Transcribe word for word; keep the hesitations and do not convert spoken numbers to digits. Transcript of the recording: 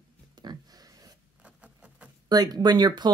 Like when you're pulling.